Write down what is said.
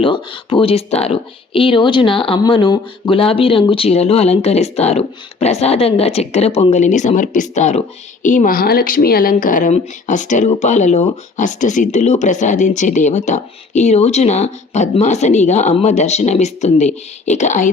పూజిస్తారు. ఈ రోజున అమ్మను గులాబీ రంగు చీరలో అలంకరిస్తారు. ప్రసాదంగా చక్కెర పొంగలిని సమర్పిస్తారు. ఈ మహాలక్ష్మి అలంకారం అష్టరూపాలలో అష్టసిద్ధులు ప్రసాదించే దేవత. ఈ రోజున పద్మాసనిగా అమ్మ దర్శనమిస్తుంది. ఇక.